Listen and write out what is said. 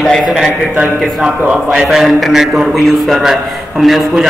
Life से connected था कि किस तरह आपका वाईफाई इंटरनेट तो हर कोई यूज़ कर रहा है, हमने उसको।